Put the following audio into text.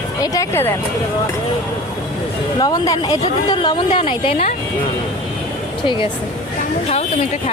এটা একটা দেন, লবণ দেন। এটাতে তো লবণ দেওয়া নাই, তাই না? ঠিক আছে, খাও তুমি একটা।